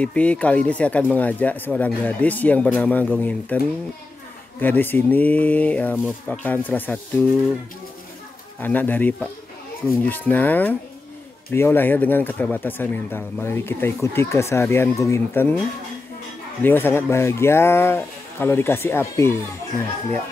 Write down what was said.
TV kali ini saya akan mengajak seorang gadis yang bernama Gong Inten. Gadis ini merupakan salah satu anak dari Pak Gung Yusna. Beliau lahir dengan keterbatasan mental. Mari kita ikuti keseharian Gong Inten. Beliau sangat bahagia kalau dikasih api. Nah, lihat.